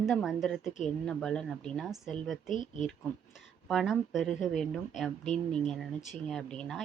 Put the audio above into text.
இந்த மந்திரத்துக்கு என்ன பலன் அப்படின்னா செல்வத்தை ஈர்க்கும். பணம் பெருக வேண்டும் அப்படின்னு நீங்கள் நினச்சிங்க அப்படின்னா.